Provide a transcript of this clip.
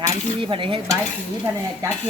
ถานที่ แผนกเฮ็ดบายศรี แผนกจัดเตรียม